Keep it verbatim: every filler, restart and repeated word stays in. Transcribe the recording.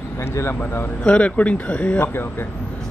એન્જેલમ બતાવો. રેકોર્ડિંગ થાય. Okay okay.